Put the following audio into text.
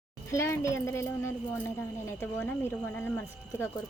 Hello అండి, అందరూ ఎలా ఉన్నారు? బాగున్నారా? నేనైతే బాగున్నా, మీరు బాగున్నారని మనస్ఫూర్తిగా కోరుకుంటున్నాను.